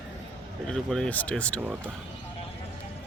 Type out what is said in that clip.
এটার উপরে স্টেজটা মূলত।